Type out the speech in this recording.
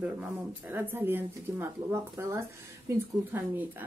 ბევრმა მომწერა, ძალიან დიდი მადლობა ყველას, ვინც გულთან მიიტანა.